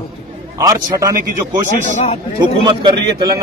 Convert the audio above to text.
Arch हटाने की जो कोशिश हुकूमत कर रही है तेलंगाना।